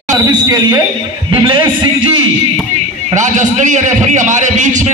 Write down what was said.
Service के लिए विमलेश सिंह जी राज्य स्तरीय रेफरी हमारे बीच में।